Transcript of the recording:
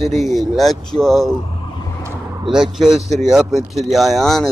Electricity up into the ionosphere.